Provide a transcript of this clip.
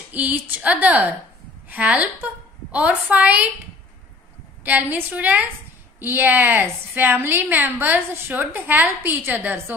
Each other. Help or fight? Tell me, students. Yes, family members should help each other. So